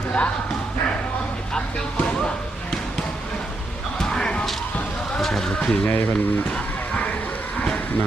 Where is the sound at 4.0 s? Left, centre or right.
Centre.